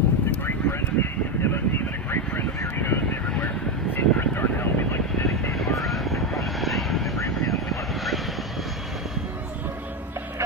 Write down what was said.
A great friend of the ACS Demo Team and a great friend of air shows everywhere. And Chris Darnell, we'd like to dedicate our in memory of him. We love you, Chris.